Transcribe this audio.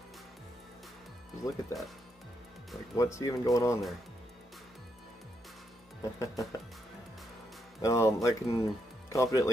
Just look at that. Like, what's even going on there? I can confidently